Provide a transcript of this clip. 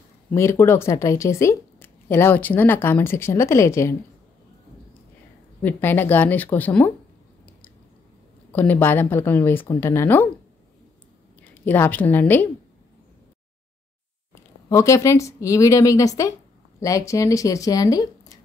మీరు కూడా ఒకసారి ట్రై చేసి ఎలా వచ్చిందో నా కామెంట్ సెక్షన్లో తెలియజేయండి. వీటిపైన గార్నిష్ కోసము కొన్ని బాదం పలకలను వేసుకుంటున్నాను. ఇది ఆప్షనల్ అండి. ఓకే ఫ్రెండ్స్, ఈ వీడియో మీకు నచ్చితే లైక్ చేయండి, షేర్ చేయండి.